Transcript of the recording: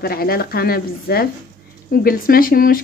على القناة بزاف، وقلت ماشي مشكل.